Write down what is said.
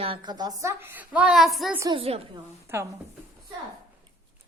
Arkadaşlar. Var size söz yapıyorum. Tamam. Söz.